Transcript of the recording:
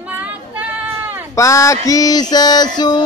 Pagi sesu.